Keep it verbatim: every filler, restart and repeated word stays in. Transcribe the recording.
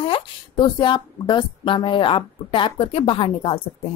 है तो उसे आप डस्ट में आप टैप करके बाहर निकाल सकते हैं।